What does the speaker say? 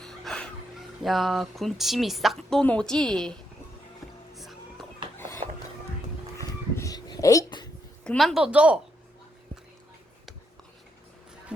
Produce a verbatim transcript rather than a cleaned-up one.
야, 군침이 싹 도노지. 에이, 그만 둬줘.